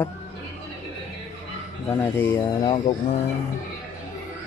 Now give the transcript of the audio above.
Con này thì nó cũng.